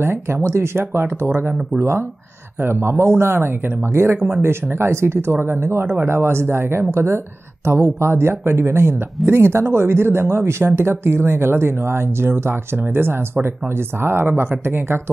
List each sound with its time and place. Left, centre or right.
0.0 s speech: right